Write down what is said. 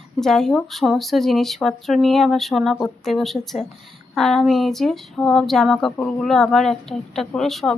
যাই হোক, সমস্ত জিনিসপত্র নিয়ে আমার সোনা পড়তে বসেছে। আর আমি এই যে সব জামা কাপড়গুলো আবার একটা একটা করে সব।